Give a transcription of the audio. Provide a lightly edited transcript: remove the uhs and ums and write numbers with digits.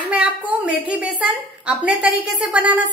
मैं आपको मेथी बेसन अपने तरीके से बनाना।